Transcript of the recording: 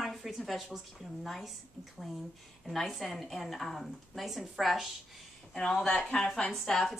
On your fruits and vegetables, keeping them nice and clean and nice and fresh and all that kind of fun stuff.